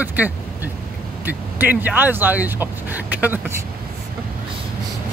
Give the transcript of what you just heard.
Genial, sage ich euch.